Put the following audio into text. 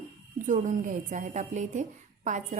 जोडून घ्यायचं आहे. आपल्या इथे 5.